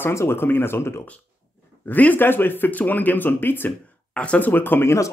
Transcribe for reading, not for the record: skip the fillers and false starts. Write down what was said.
Atalanta were coming in as underdogs. These guys were 51 games unbeaten. Atalanta were coming in as